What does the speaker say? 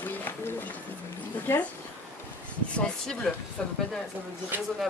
Lequel? Sensible, ça veut pas dire, ça veut dire raisonnable.